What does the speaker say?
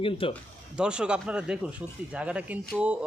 কিন্তু দর্শক আপনারা দেখুন, সত্যি জায়গাটা কিন্তু।